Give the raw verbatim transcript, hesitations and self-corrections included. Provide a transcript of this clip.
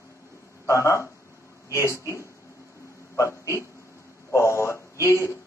तना, ये इसकी पत्ती और ये।